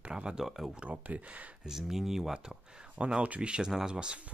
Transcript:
Wyprawa do Europy zmieniła to. Ona oczywiście znalazła